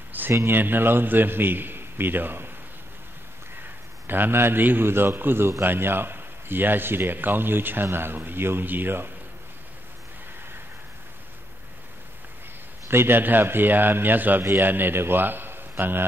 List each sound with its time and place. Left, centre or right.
0.3 s speech: right
0.6 s a man's voice: right
4.1 s a man's voice: right
12.8 s a man's voice: right